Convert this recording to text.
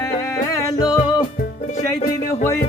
সেই দিন হই।